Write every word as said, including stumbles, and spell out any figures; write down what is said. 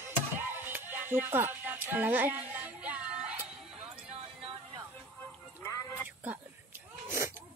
Suka. Wala nga eh. Suka.